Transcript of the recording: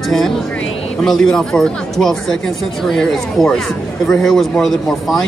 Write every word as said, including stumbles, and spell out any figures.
ten. I'm gonna leave it on for twelve seconds since her hair is coarse. If her hair was more a little more fine,